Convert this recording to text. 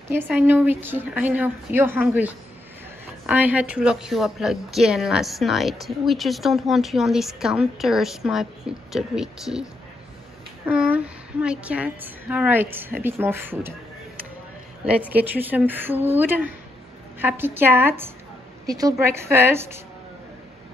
Yes, I know, Ricky. I know. You're hungry. I had to lock you up again last night. We just don't want you on these counters, my little Ricky. Oh, my cat. All right, a bit more food. Let's get you some food. Happy cat. Little breakfast.